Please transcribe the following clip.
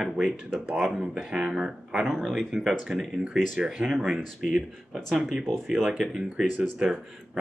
Weight to the bottom of the hammer. I don't really think that's going to increase your hammering speed, but some people feel like it increases their